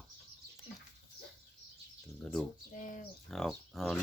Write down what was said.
ตุ๋นกระดูก สุกแล้ว เฮา